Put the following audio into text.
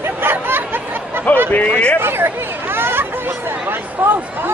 Ho, yep.